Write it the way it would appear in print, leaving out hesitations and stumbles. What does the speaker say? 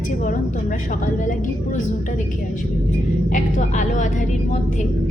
বরং তোমরা সকালবেলা গিয়ে পুরো জুটা দেখে আসবে। এক তো আলো আঁধারির মধ্যে।